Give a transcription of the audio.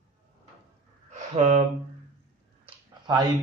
5।